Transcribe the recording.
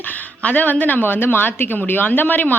அதை வந்து நம்ம வந்து மாற்றிக்க முடியும். அந்த மாதிரி.